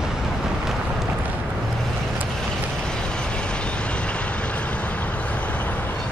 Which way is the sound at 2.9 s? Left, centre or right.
Centre.